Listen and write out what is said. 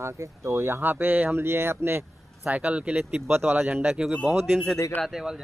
के। तो यहाँ पे हम लिए हैं अपने साइकिल के लिए तिब्बत वाला झंडा, क्योंकि बहुत दिन से देख रहा थे वाला।